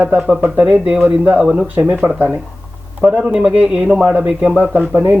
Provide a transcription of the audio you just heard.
ಪಟ್ಟರೆ ದೇವರಿಂದ ಅವನು ಕ್ಷಮೆ ಪಡ್ತಾನೆ. ಪರರು ನಿಮಗೆ ಏನು ಮಾಡಬೇಕೆಂಬ ಕಲ್ಪನೆ.